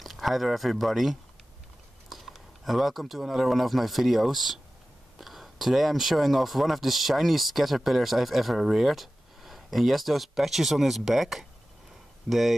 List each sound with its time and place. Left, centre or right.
0.0 s speech: centre